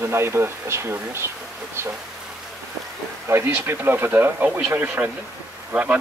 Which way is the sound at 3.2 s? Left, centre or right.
Right.